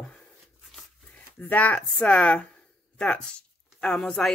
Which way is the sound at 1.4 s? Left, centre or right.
Left.